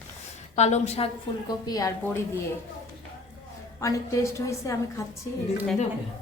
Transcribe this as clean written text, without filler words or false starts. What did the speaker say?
পালং শাক, ফুলকপি আর বড়ি দিয়ে অনেক টেস্ট হয়েছে। আমি খাচ্ছি, এই যে দেখেন।